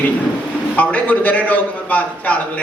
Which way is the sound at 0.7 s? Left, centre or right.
Left.